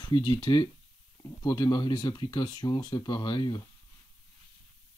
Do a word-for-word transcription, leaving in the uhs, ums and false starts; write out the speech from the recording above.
Fluidité. Pour démarrer les applications, c'est pareil.